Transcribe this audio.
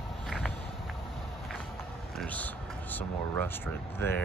There's some more rust right there.